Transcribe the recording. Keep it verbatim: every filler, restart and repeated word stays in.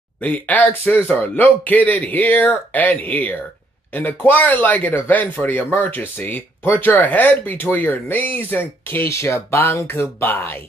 The exits are located here and here. In the quiet like an event for the emergency, put your head between your knees and kiss your bum goodbye.